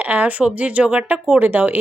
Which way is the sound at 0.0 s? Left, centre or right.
Right.